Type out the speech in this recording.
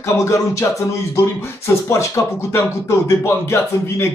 Ca măcar un ceață noi îți dorim să spargi capul cu teancul tău de bani gheață, îmi vine.